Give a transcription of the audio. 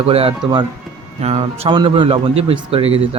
করে আর তোমার সামান্য পরিমাণ লবণ দিয়ে মিক্স করে রেখে দিতে।